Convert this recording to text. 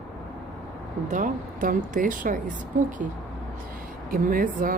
Да, там тиша і спокій. І ми зараз.